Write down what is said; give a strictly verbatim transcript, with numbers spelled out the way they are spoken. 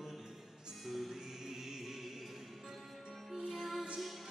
സ്തുതി. യാചിക്ക.